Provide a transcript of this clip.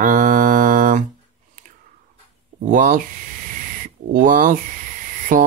Was.